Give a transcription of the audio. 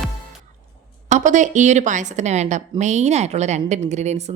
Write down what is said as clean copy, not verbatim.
അപ്പോൾ ഈ ഒരു പായസത്തിന് വേണ്ട മെയിനായിട്ടുള്ള രണ്ട് ഇൻഗ്രീഡിയൻസ്.